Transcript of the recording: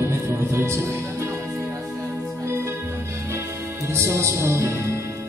For our third song. It is song from.